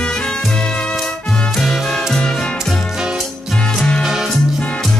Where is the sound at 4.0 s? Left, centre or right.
Centre.